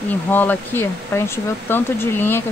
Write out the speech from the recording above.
Enrola aqui pra gente ver o tanto de linha que a